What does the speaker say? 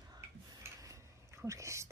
Хөөрхөн шүү.